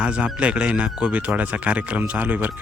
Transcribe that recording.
आज आपल्या इकडे आहे ना कोबी तोडायचा कार्यक्रम चालू आहे बरं का.